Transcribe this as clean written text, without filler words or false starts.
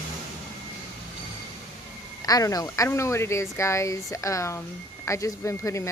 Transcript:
I don't know. I don't know what it is, guys. I just been putting